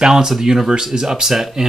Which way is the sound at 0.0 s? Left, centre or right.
Centre.